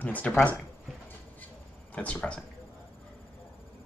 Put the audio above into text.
It's depressing. It's depressing.